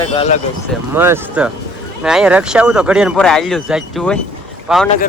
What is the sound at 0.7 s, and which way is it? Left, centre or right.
Speech, centre.